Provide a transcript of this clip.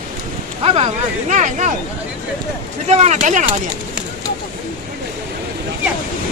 என்ன என்ன கிட்ட வேணாம், கல்யாணம் வாலியா.